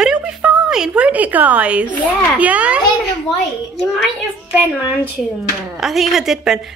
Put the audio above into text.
But it'll be fine, won't it, guys? Yeah. Yeah? Pink and white. You might have bent mine too much. I think I did bend.